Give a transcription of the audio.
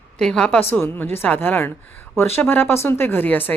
तेव्हापासून म्हणजे साधारण वर्षभरापासून ते घरी असायचे.